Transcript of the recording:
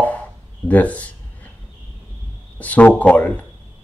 This so-called